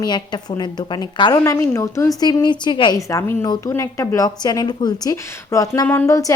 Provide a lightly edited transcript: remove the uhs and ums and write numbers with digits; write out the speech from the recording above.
একটা ফোনের দোকানে, কারণ আমি নতুন সিম নিচ্ছি গাইস। আমি নতুন একটা ব্লগ চ্যানেল খুলছি, রত্না মণ্ডল।